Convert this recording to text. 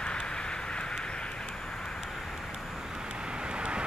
(no speech)